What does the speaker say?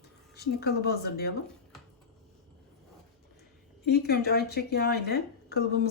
Şimdi kalıbı hazırlayalım. İlk önce ayçiçek yağı ile kalıbımızı